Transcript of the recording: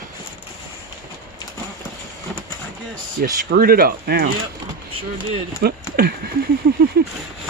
I guess. You screwed it up now. Yep, sure did.